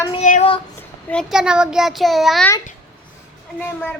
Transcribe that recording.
અમે એવો રચના વાગ્યા છે 8 અને મારા.